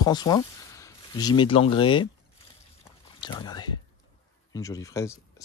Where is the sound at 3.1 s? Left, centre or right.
Centre.